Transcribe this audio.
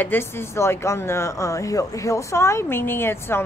This is like on the hillside, meaning it's on